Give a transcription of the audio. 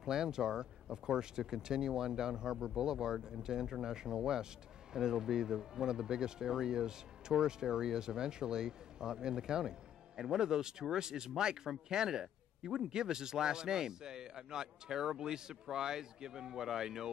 Plans are, of course, to continue on down Harbor Boulevard into International West, and it'll be one of the biggest areas, tourist areas eventually in the county. And one of those tourists is Mike from Canada. He wouldn't give us his last name. Say, I'm not terribly surprised given what I know.